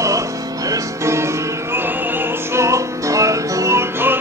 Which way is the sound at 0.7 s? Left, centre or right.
Right.